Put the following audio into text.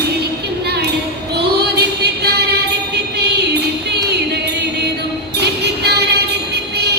വിളിക്കും നാട്. ഓ ദിത്തിത്താരാ ദിത്തിത്തേ ദിത്തേ ദഗദൈതേതും. ദിത്തിത്താരാ ദിത്തിത്തേ.